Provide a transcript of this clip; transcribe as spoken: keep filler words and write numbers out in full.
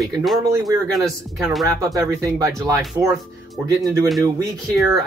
And normally we were gonna kind of wrap up everything by July fourth. We're getting into a new week here.